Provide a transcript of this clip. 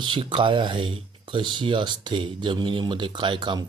काय आहे, कशी असते, जमिनीमध्ये काय काम.